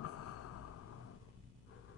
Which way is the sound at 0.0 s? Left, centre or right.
Left.